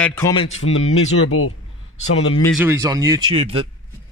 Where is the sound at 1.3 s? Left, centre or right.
Left.